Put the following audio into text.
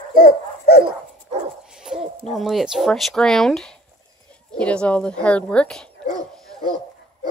Normally it's fresh ground. He does all the hard work.